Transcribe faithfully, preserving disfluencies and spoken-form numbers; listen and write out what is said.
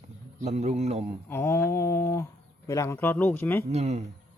บำรุงนม อ๋อ เวลามันคลอดลูกใช่ไหม อืม